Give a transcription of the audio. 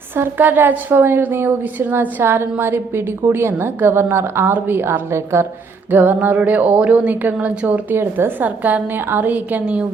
സർക്കാർ രാജ്ഭവനിൽ നിയോഗിച്ചിരുന്ന ചാരന്മാരെ പിടികൂടിയെന്ന് governor RV Arlekar. ഗവർണറുടെ ഓരോ നീക്കങ്ങളും ചോർത്തിയെടുത്ത് സർക്കാരിനെ അറിയിക്കാൻ.